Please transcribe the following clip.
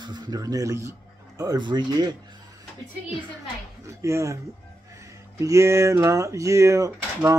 For nearly over a year. We're 2 years in May. Yeah. A year last.